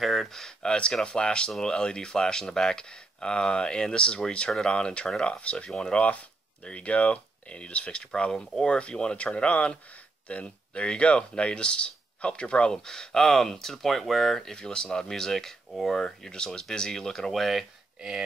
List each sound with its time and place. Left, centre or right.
0.0 s speech: centre
0.3 s speech: centre
13.2 s speech: centre
14.6 s speech: left
15.7 s speech: centre
16.0 s speech: centre
17.3 s speech: centre